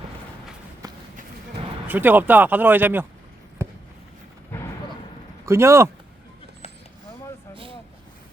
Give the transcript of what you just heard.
줄 데가 없다. 받으러 가야지, 한 명. 그냥.